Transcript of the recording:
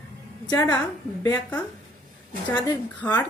যারা ব্যাকা, যাদের ঘাড়।